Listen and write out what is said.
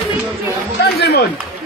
Tann dimoun.